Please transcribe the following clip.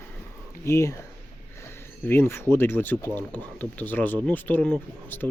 І він входить в оцю планку. Тобто зразу одну сторону.